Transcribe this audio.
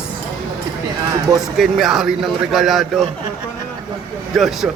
Si Boss Ken, may-ari ng regalado. Joshua.